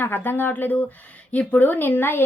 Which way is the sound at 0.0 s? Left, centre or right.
Left.